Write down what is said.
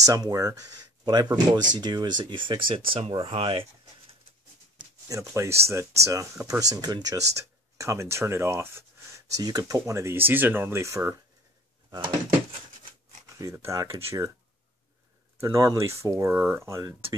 Somewhere. What I propose you do is that you fix it somewhere high in a place that a person couldn't just come and turn it off. So you could put one of these. These are normally for, show you the package here. They're normally for to be